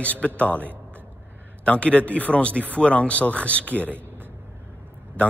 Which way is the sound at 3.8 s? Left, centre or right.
Right.